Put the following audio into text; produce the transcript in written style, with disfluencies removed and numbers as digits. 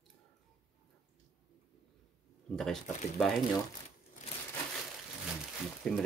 Punta kayo sa kapitbahay nyo.